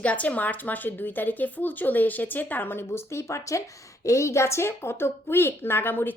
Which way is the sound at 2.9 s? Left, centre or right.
Left.